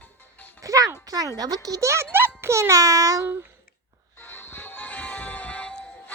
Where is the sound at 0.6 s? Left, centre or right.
Right.